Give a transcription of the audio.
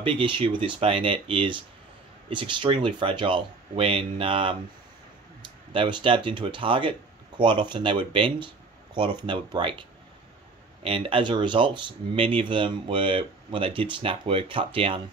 A big issue with this bayonet is it's extremely fragile. When they were stabbed into a target, quite often they would bend, quite often they would break. And as a result, many of them were, when they did snap, were cut down.